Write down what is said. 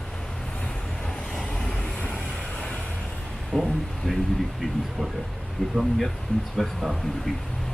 Vor uns sehen Sie die Friedensbrücke. Wir kommen jetzt ins Westhafengebiet.